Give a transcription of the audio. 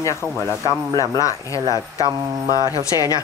Nha, không phải là căm làm lại hay là căm theo xe nha.